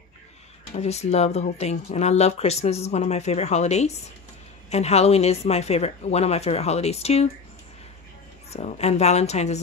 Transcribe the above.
I just love the whole thing. And I love Christmas. It's one of my favorite holidays. And Halloween is my favorite, one of my favorite holidays too. So, and Valentine's is